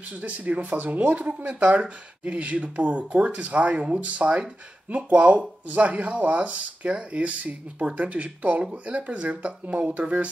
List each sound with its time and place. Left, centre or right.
0.1 s speech: right